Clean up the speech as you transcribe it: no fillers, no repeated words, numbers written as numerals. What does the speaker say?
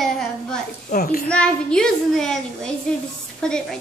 But he's not even using it anyways. They just put it right.